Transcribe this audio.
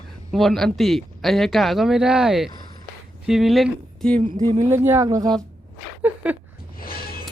วน ulti อายากะก็ไม่ได้ ทีมนี้เล่นยากนะครับ